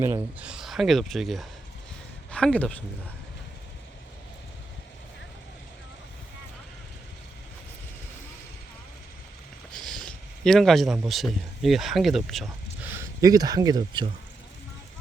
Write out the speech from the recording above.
한 개도 없죠. 이게 한 개도 없습니다. 이런 가지도 안 보세요. 여기 한 개도 없죠. 여기도 한 개도 없죠.